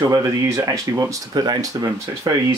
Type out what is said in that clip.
Whether the user actually wants to put that into the room. So it's very easy.